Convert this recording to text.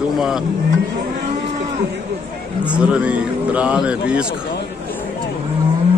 Duma, crni Brane Bisko.